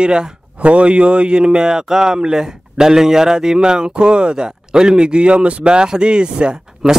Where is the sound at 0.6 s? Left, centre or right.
Right.